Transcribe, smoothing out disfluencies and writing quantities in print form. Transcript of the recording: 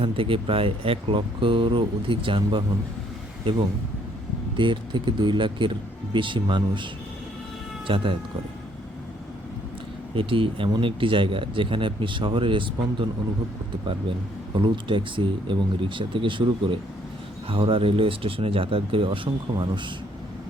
এখান থেকে প্রায় 1 লক্ষেরও অধিক যানবাহন এবং 1.5 থেকে 2 লাখের বেশি মানুষ যাতায়াত করে। এটি এমন একটি জায়গা যেখানে আপনি শহরের স্পন্দন অনুভব করতে পারবেন। হলুদ ট্যাক্সি এবং রিক্সা থেকে শুরু করে হাওড়া রেলওয়ে স্টেশনে যাতায়াতকারী অসংখ্য মানুষ।